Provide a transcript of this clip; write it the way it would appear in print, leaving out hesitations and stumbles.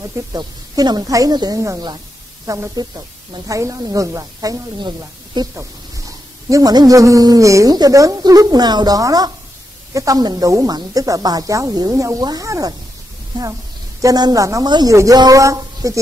Nó tiếp tục. Khi nào mình thấy nó thì nó ngừng lại, xong nó tiếp tục. Mình thấy nó ngừng lại, thấy nó ngừng lại, nó tiếp tục. Nhưng mà nó nhuần nhuyễn cho đến cái lúc nào đó đó, cái tâm mình đủ mạnh, tức là bà cháu hiểu nhau quá rồi, thấy không? Cho nên là nó mới vừa vô á, thì chị.